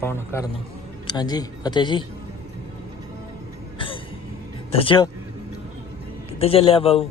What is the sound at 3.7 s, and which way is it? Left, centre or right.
Cough, centre.